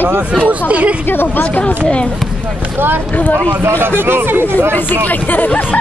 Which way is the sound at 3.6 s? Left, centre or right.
Right.